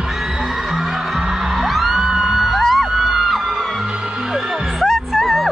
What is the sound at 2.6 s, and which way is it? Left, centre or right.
Music, centre.